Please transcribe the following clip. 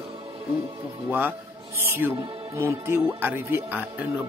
ou pour pouvoir surmonter ou arriver à un.